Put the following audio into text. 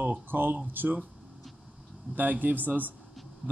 Column 2, that gives us